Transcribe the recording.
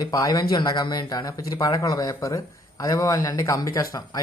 ഈ പായ്വഞ്ചി ഉണ്ടാക്കാൻ വേണ്ടിയിട്ടാണ്. അപ്പോൾ ഇച്ചിരി പഴക്കമുള്ള പേപ്പർ, അതേപോലെ രണ്ട് കമ്പി കഷ്ണം.